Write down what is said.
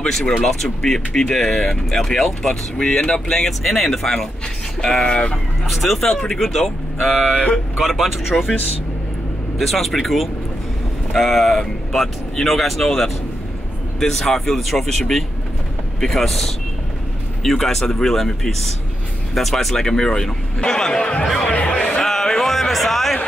Obviously, would have loved to beat the LPL, but we end up playing against NA in the final. Still felt pretty good though. Got a bunch of trophies. This one's pretty cool. But you guys know that this is how I feel the trophy should be, because you guys are the real MVPs. That's why it's like a mirror. Good one. We won MSI.